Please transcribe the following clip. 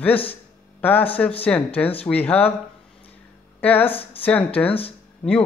This passive sentence, we have S sentence, new.